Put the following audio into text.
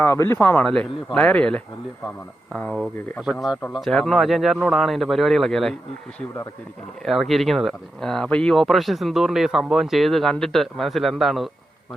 വലിയ ഫാമാണല്ലേ? ഡയറി അല്ലേ? വലിയ ഫാമാണ്. ആ, ഓക്കെ ഓക്കെ. അപ്പോൾ വർഷങ്ങളായിട്ടുള്ള ചേട്ടനും അജയൻ ചേട്ടനോടാണ് ഇതിന്റെ പരിപാടികളൊക്കെ അല്ലേ? ഈ കൃഷി ഇവിടെ ഇറക്കിയിരിക്കുന്നത്. ഇറക്കിയിരിക്കുന്നത്. അപ്പോൾ ഈ ഓപ്പറേഷൻ സിന്ദൂറിന്റെ ഈ സംഭവം ചെയ്ത് കണ്ടിട്ട് മനസ്സിൽ എന്താണ്?